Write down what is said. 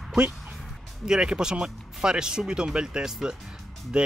Qui direi che possiamo fare subito un bel test.